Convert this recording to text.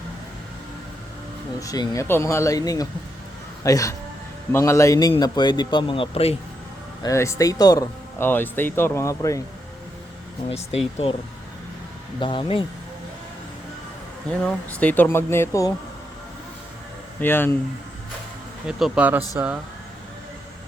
Bushing. Ito, mga lining oh. Ayan. Mga lining na pwede pa, mga pre. Stator. Oh, stator, mga pre. Mga stator. Dami. Ayan oh, stator magneto oh. Ayan. Ito para sa